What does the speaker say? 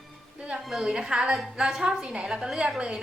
เลือกเลยนะคะ เราชอบสีไหนเราก็เลือกเลย